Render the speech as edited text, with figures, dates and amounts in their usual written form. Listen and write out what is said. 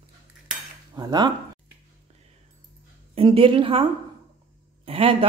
Voilà، ندير لها هذا.